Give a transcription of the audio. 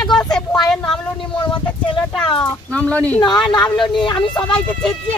গো, সে ভয়ে নামলো নি মোর মতো ছেলেটা। নামলো নি? না, নামলো নি। আমি সবাইকে চেঁচিয়ে।